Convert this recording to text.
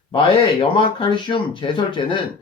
마의 염화칼슘 제설제는.